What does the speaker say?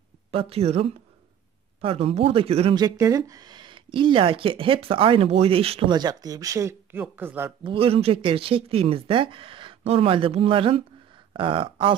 Batıyorum. Pardon, buradaki örümceklerin illaki hepsi aynı boyda eşit olacak diye bir şey yok kızlar. Bu örümcekleri çektiğimizde normalde bunların alt